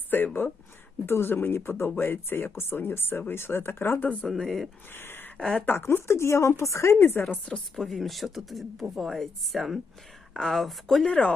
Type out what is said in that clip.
Красиво. Дуже мені подобається, як у Соні все вийшло. Я так рада за неї. Так, ну тоді я вам по схемі зараз розповім, що тут відбувається. В кольорах.